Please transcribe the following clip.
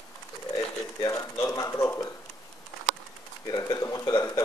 Este se llama Norman Rockwell. Y respeto mucho al artista.